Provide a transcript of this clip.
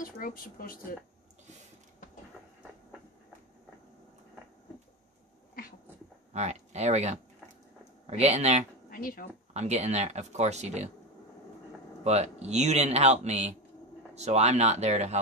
This rope supposed to... Ow. Alright, there we go. We're getting there. I need help. I'm getting there. Of course you do. But you didn't help me, so I'm not there to help.